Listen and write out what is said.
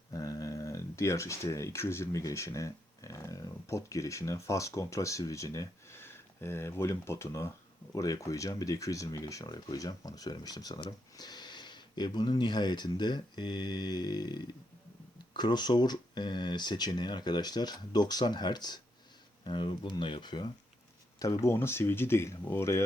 Diğer işte 220 girişini, pot girişini, faz kontrol switch'ini, volume potunu oraya koyacağım. Bir de 220 girişini oraya koyacağım. Onu söylemiştim sanırım. Bunun nihayetinde crossover seçeneği arkadaşlar 90 Hz bununla yapıyor. Tabi bu onun switch'i değil. Bu oraya.